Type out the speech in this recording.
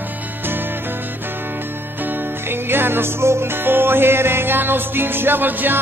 Ain't got no sloping forehead, ain't got no steam shovel jaw.